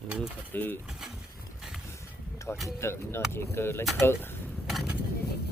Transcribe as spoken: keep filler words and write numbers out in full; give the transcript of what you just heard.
Ừ, từ thọ chỉ tự nó chỉ cơ lấy khợ.